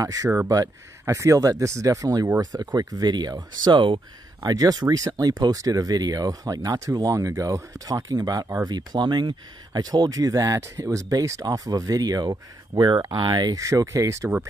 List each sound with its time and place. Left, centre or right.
0.0 s speech: right
2.5 s speech: right
4.4 s speech: right
8.6 s speech: right
13.6 s speech: right